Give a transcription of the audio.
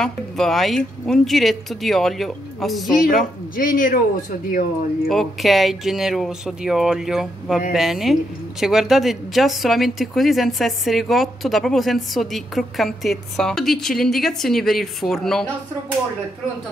Vai, un giretto di olio a sopra. Giro generoso di olio. Ok, generoso di olio, va bene. Sì. Cioè, guardate, già solamente così, senza essere cotto, dà proprio senso di croccantezza. Dici le indicazioni per il forno. Il nostro pollo è pronto.